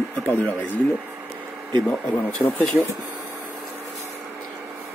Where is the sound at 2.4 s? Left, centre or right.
Left.